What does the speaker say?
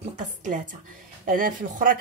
نقص 3. أنا في الأخرى.